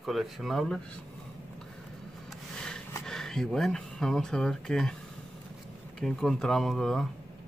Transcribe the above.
Coleccionables. Y bueno, vamos a ver qué encontramos, ¿verdad?